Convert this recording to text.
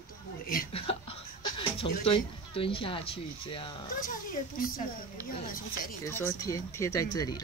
从蹲下去这样。蹲下去也不是，不要了，从这里。比如说贴在这里。